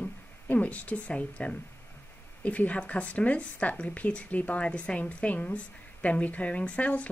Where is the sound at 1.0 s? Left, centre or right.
Left.